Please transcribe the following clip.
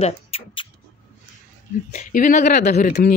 И винограда, говорит, мне.